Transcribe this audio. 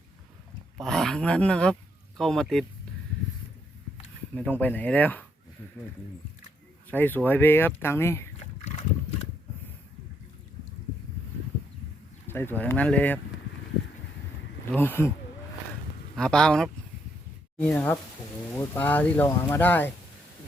ปลาทั้งนั้นนะครับ เข้ามาติด ไม่ต้องไปไหนแล้ว ใส่สวยไปครับทางนี้ ใส่สวยทั้งนั้นเลยครับ ดู หาปลาก่อนครับ นี่นะครับโอ้โหปลาที่เราหามาได้